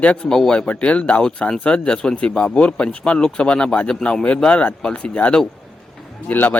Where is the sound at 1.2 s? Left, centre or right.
Centre.